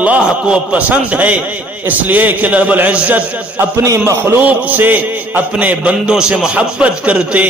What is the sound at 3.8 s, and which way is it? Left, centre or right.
Speech, right.